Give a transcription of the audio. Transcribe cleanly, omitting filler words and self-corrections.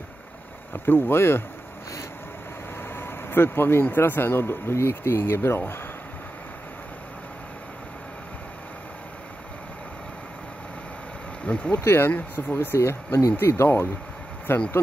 Jag provade ju för ett par vintrar sedan och då gick det inget bra. Men på igen så får vi se, men inte idag. 15.